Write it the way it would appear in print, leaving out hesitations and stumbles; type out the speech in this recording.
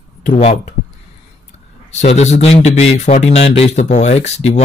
throughout. So this is going to be 49 raised to the power x divided